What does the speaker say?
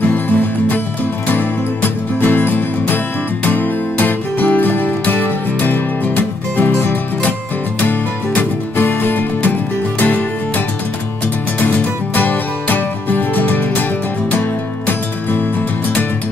(no speech)